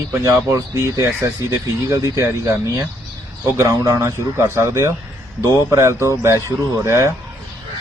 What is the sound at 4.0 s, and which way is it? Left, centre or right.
A man's voice, right.